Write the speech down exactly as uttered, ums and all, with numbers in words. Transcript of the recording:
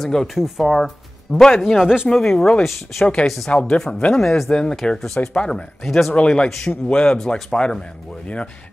Go too far. But, you know, this movie really sh showcases how different Venom is than the character, say, Spider-Man. He doesn't really like shoot webs like Spider-Man would, you know.